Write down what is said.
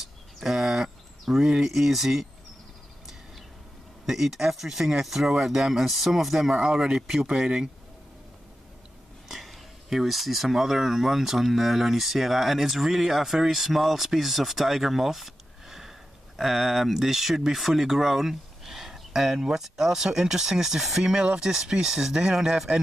Really easy. They eat everything I throw at them, and some of them are already pupating. Here we see some other ones on Lonicera, and it's really a very small species of tiger moth. They should be fully grown. And what's also interesting is the female of this species, they don't have any.